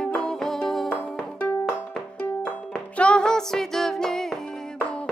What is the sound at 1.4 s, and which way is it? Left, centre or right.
Music, left.